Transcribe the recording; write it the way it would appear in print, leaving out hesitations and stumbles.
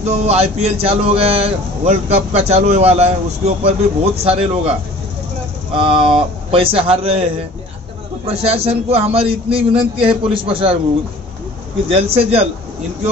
तो आईपीएल चालू हो गया है, वर्ल्ड कप का चालू होने वाला है, उसके ऊपर भी बहुत सारे लोग पैसे हार रहे हैं। तो प्रशासन को हमारी इतनी विनंती है, पुलिस प्रशासन को, कि जल्द से जल्द इनके।